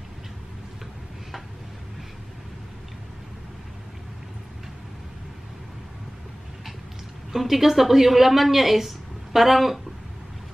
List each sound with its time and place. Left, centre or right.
7.3 s a woman's voice: centre